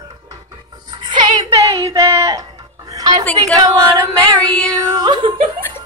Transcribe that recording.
Hey, baby, I think I wanna marry you.